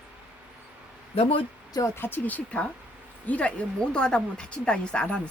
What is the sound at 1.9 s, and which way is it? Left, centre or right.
Speech, left.